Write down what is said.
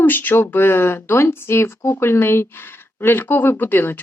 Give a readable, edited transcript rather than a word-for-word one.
Щоб доньці в кукольний, в ляльковий будиночок.